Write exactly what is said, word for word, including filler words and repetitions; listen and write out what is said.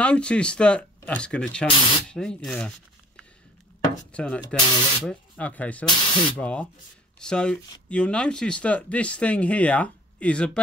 Notice that that's gonna change actually, yeah. Turn that down a little bit. Okay, so that's two bar. So you'll notice that this thing here is about